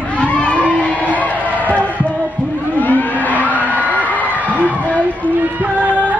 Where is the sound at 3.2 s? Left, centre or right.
Left.